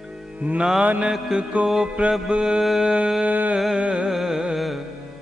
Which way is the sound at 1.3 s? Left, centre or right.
Centre.